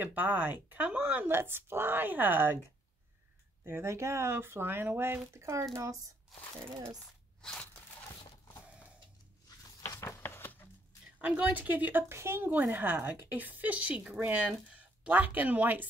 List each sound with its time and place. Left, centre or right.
0.0 s speech: right
3.6 s speech: right
6.3 s speech: centre
9.8 s a sound: left
11.1 s speech: centre
12.1 s speech: right
12.4 s speech: right